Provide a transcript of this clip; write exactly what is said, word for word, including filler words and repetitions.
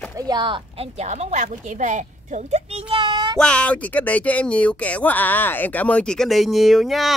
Bây giờ em chở món quà của chị về thưởng thức đi nha. Wow, chị Candy cho em nhiều kẹo quá à. Em cảm ơn chị Candy nhiều nha.